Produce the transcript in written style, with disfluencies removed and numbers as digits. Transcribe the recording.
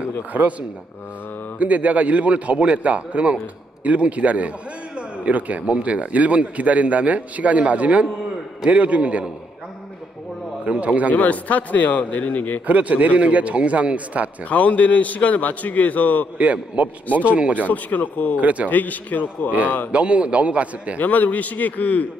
거죠. 그렇습니다. 아. 근데 내가 1분을 더 보냈다. 그러면 1분 기다려요. 이렇게 멈춰. 1분 기다린 다음에 시간이 맞으면 내려주면 되는 거예요. 그러면 정상적으로. 말 스타트네요. 내리는 게. 그렇죠. 내리는 게 정상 스타트. 가운데는 시간을 맞추기 위해서 예, 멈추는 거죠. 스톱 시켜놓고. 그렇죠. 대기 시켜놓고. 예, 아. 너무 너무 갔을 때. 한마디로 우리 시계 그.